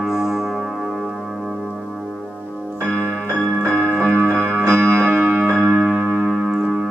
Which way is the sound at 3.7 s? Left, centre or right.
Centre.